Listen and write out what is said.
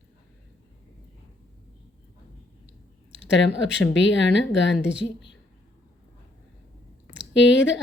ഉത്തരം option B ആണ്, ഗാന്ധിജി. ഏത്